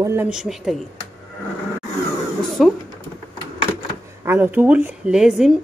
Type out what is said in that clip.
ولا مش محتاجين. بصوا على طول لازم.